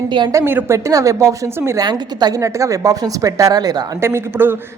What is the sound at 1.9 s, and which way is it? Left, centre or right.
Speech, right.